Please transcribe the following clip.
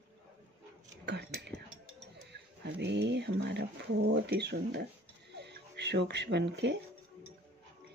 काट लिया। अभी हमारा बहुत ही सुंदर सॉक्स बनके।